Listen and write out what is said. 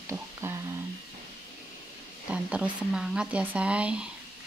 Butuhkan. Dan terus semangat ya, say.